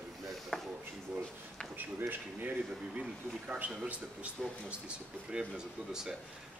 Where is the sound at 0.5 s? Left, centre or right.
Centre.